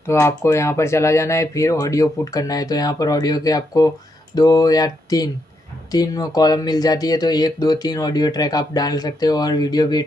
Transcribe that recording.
तो आपको यहाँ पर चला जाना है, फिर ऑडियो पुट करना है। तो यहाँ पर ऑडियो के आपको 2 या 3 कॉलम मिल जाती है। तो 1 2 3 ऑडियो ट्रैक आप डाल सकते हो और वीडियो भी।